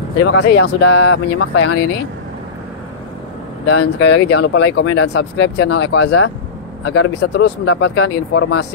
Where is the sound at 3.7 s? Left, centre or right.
Left.